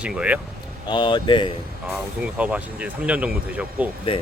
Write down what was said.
거예요? 아, 네. 아, 운송 사업 하신 지 3년 정도 되셨고 네.